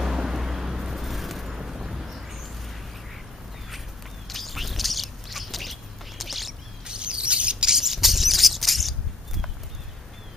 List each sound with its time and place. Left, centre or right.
0.0 s vehicle: centre
4.3 s bird: centre
6.9 s bird: centre
7.7 s a sound: centre